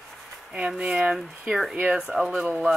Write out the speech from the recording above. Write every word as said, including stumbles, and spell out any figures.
And then here is a little uh,